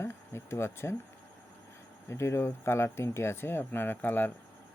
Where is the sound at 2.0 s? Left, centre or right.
Left.